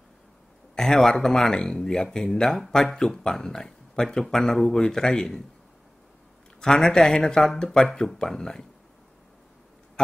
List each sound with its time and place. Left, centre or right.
0.7 s speech: centre
6.6 s speech: centre
10.0 s speech: centre